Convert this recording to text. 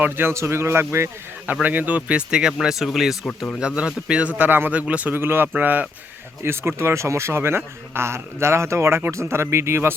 Original ছবিগুলো লাগবে, আপনারা কিন্তু পেজ থেকে আপনারা এই ছবিগুলো ইউজ করতে পারেন। যাদের হয়তো পেজ আছে তারা আমাদেরগুলো ছবিগুলো আপনারা ইউজ করতে পারেন, সমস্যা হবে না। আর যারা হয়তো অর্ডার করছেন তারা ভিডিও বা